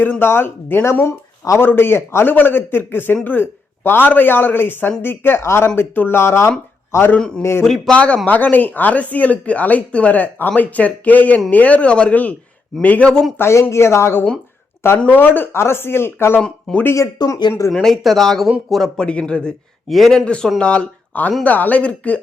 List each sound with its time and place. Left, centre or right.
0.0 s a man's voice: left
7.2 s speech: centre
7.9 s speech: centre
13.4 s a man's voice: left
15.1 s a man's voice: left
16.4 s speech: centre
16.8 s speech: left
17.2 s speech: left
17.8 s speech: centre
19.0 s speech: centre
20.2 s speech: centre